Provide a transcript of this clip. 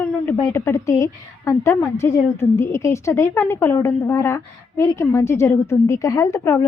నుండి బయటపడితే అంతా మంచి జరుగుతుంది. ఇక ఇష్టదైవాన్ని కొలవడం ద్వారా వీరికి మంచి జరుగుతుంది. ఇక హెల్త్ ప్రాబ్లమ్.